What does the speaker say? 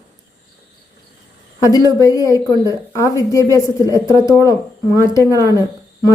അതിലുപരിയായിക്കൊണ്ട് ആ വിദ്യാഭ്യാസത്തിൽ എത്രത്തോളം മാറ്റങ്ങളാണ്.